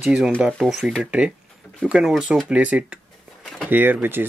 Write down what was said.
Is on the top feeder tray. You can also place it here, which is